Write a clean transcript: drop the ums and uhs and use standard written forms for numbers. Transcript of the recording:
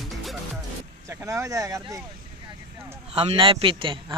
चखना हो जाएगा हार्दिक। हम नहीं पीते।